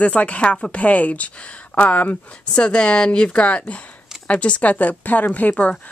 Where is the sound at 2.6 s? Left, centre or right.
Centre; by 5.5 s left.